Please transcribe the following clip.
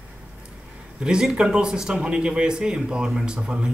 Rigid control system होने की वजह से एम्पावरमेंट सफल नहीं।